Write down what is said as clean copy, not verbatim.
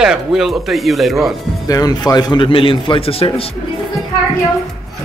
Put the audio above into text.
Yeah, we'll update you later on. Down 500 million flights of stairs. This is a cardio.